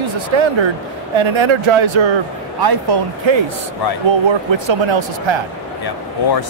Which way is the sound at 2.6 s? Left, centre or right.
Right.